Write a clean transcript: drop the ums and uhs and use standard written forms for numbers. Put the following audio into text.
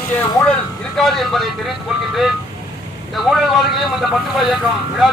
இங்கே ஊழல் இருக்காது என்பதை தெரிவித்துக் கொள்கின்றேன். இந்த ஊழல்வாதிகளையும் இந்த 10 ரூபாய் இயக்கம் விடாது.